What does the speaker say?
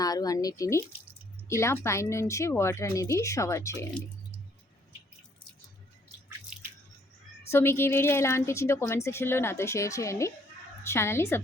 నారు అన్నిటిని ఇలా పైనుంచి వాటర్ అనేది షవర్ చేయండి. సో మీకు ఈ వీడియో ఎలా అనిపించిందో కామెంట్ సెక్షన్లో నాతో షేర్ చేయండి. ఛానల్ని.